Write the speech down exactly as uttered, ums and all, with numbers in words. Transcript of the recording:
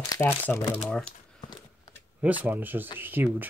Fat some of them are. This one is just huge.